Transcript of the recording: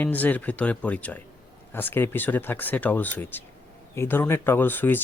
রেঞ্জের ভিতরে পরিচয়। আজকের এপিসোডে থাকছে টগল সুইচ। এই ধরনের টগল সুইচ।